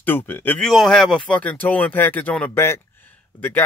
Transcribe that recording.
Stupid. If you gonna have a fucking towing package on the back, the